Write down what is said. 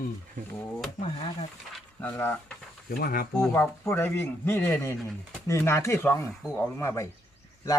โอ้ มาหาครับ นั่นละ เดี๋ยวมาหาปู ปูบอกผู้ใดวิ่ง นี่เด้นี่นี่นี่หนาที่สองนี่ปูเอาลงมาไป